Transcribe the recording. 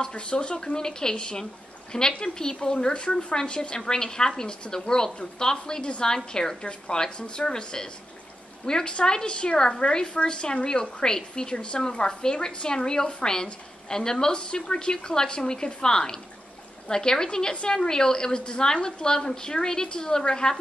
Foster social communication, connecting people, nurturing friendships, and bringing happiness to the world through thoughtfully designed characters, products, and services. We are excited to share our very first Sanrio crate featuring some of our favorite Sanrio friends and the most super cute collection we could find. Like everything at Sanrio, it was designed with love and curated to deliver happy